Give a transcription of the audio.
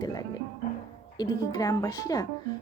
লাগলেন। এদিকে গ্রামবাসীরা।